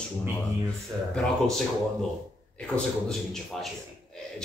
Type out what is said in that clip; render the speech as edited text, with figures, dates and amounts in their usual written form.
Nessuno. Wiggins. Però col secondo, e col secondo si vince facile.